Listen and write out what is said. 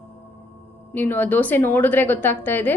ನೀನು ದೋಸೆ ನೋಡಿದ್ರೆ ಗೊತ್ತಾಗ್ತಾ ಇದೆ.